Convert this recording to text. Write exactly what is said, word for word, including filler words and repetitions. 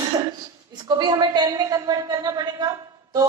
इसको भी हमें टेन में कन्वर्ट करना पड़ेगा। तो।